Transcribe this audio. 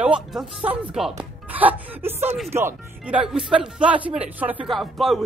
Know what? The sun's gone. The sun's gone. You know, we spent 30 minutes trying to figure out if Bo was